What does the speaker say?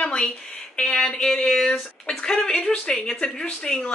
And it's kind of interesting. It's an interesting